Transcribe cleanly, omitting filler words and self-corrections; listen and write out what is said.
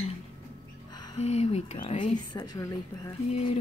There we go. This is such a relief for her. Beautiful.